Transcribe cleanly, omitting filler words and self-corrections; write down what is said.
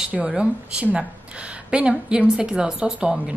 Başlıyorum. Şimdi benim 28 Ağustos doğum günüm.